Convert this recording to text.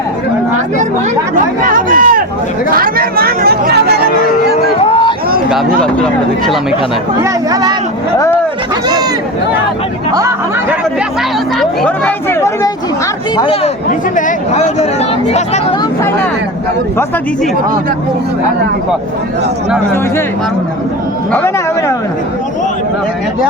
গাভী বাছুর আমরা দেখছিলাম এখানে। সস্তা দিছি, হবে না, হবে না, হবে না।